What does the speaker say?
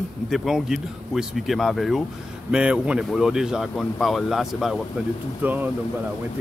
M te pran yon gid pou esplike m avè yo. Men ou konnen, bon, lè w deja konn pawòl la, se bagay w ap tande toutan. Donk vwala, ou.